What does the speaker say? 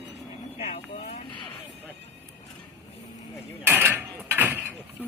มันกล่าวก่อน